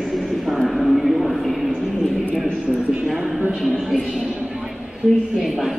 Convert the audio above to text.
65 from New York and continuing to Harrisburg is now approaching the station. Please stand by.